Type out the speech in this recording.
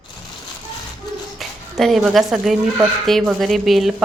तर हे बघा, सगळे मी पत्ते वगैरे बेल.